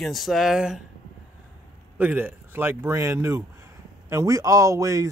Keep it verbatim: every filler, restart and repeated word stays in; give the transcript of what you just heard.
Inside, look at that. It's like brand new. And we always